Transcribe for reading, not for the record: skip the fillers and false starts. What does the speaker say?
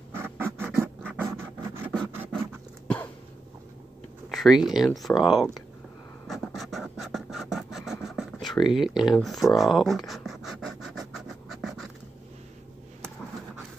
Tree and frog. Tree and frog.